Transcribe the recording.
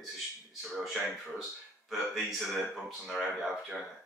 It's a real shame for us, but these are the bumps on the road you have during the